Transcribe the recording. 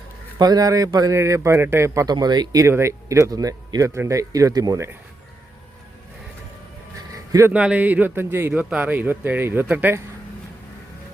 16, 17, 18, 19, 20, 21, 22, 23, 24, 25, 26, 27, 28.